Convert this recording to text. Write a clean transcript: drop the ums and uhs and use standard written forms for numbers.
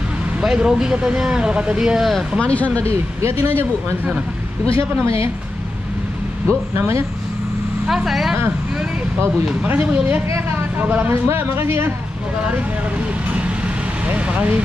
Mbak grogi katanya kalau kata dia kemanisan tadi. Liatin aja Bu, manis sana. Ibu siapa namanya ya? Bu, namanya? Oh, saya Yuli. Oh, Bu Yuli. Makasih Bu Yuli ya. Iya, sama-sama. Semoga laris Mbak, makasih ya. Semoga laris banyak rezeki. Makasih.